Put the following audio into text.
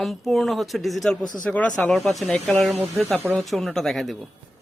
সম্পূর্ণ হচ্ছে ডিজিটাল প্রসেসে করা। সালোয়ার পাচ্ছেন এক কালারের মধ্যে। তারপরে হচ্ছে অন্যটা দেখা দেবো।